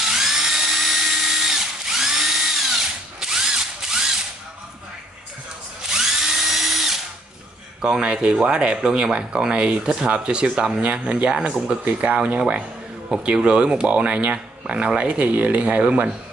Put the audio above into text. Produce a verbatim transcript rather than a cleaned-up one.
Con này thì quá đẹp luôn nha bạn. Con này thích hợp cho sưu tầm nha, nên giá nó cũng cực kỳ cao nha các bạn. Một triệu rưỡi một bộ này nha. Bạn nào lấy thì liên hệ với mình.